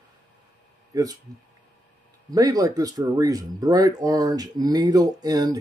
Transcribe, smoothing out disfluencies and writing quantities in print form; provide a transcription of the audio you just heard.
It's made like this for a reason. Bright orange needle end